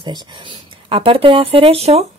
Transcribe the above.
Aparte de hacer eso,